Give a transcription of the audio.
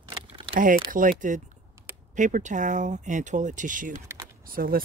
I had collected paper towel and toilet tissue. So let's